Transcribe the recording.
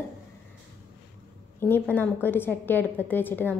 ഇനിയിപ്പോൾ നമുക്കൊരു ചട്ടി അടുപ്പത്ത് വെച്ചിട്ട്.